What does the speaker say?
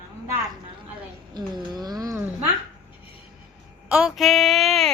งด้านหนังอะไร อืม มา โอเค